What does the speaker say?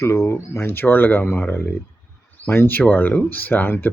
మంచివాళ్ళుగా మారాలి, మంచివాళ్ళు శాంతి.